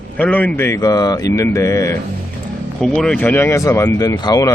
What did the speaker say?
헬로윈 데이가 있는데 그거를 겨냥해서 만든 가오나.